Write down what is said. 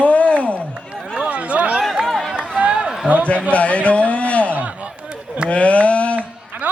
เอาจังไหนเนาะ เออ